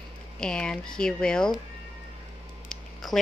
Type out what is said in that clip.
And he will clip.